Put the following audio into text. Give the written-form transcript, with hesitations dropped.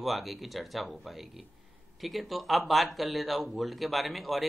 वो आगे की चर्चा हो पाएगी। ठीक है, तो अब बात कर लेता हूँ गोल्ड के बारे में। और एक